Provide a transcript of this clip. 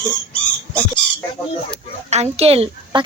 Uncle.